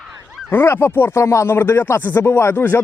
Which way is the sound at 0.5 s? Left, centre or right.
Left.